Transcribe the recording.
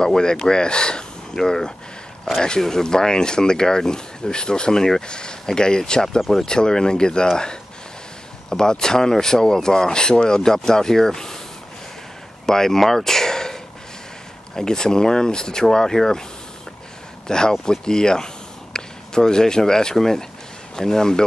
About where that grass, or actually those are vines from the garden. There's still some in here. I got it chopped up with a tiller and then get about a ton or so of soil dumped out here by March. I get some worms to throw out here to help with the fertilization of excrement, and then I'm building.